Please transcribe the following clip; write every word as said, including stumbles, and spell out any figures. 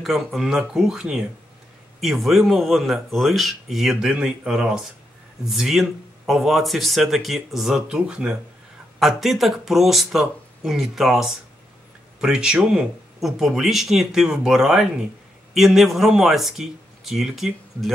На кухні і вимовлене лиш єдиний раз. Дзвін овацій все-таки затухне, а ти так просто унітаз. Причому у публічній ти вбиральні і не в громадській, тільки для.